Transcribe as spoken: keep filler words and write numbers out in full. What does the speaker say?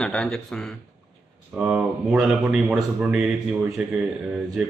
Transaction? અ, મૂળ આ લોકોની મોડસ ઓપરેન્ડી એ રીતની હોય છે કે અ, જે.